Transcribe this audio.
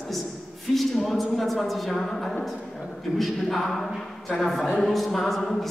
Ist Fichtenholz, 120 Jahre alt, ja, gemischt mit Ahorn, kleiner Walnussmaserung, die